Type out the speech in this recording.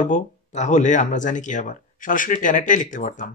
তাহলে আমরা জানি কি, আবার সরাসরি টেনেরটাই লিখতে পারতাম।